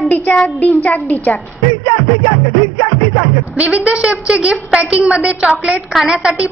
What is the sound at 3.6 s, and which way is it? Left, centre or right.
A woman's voice, right.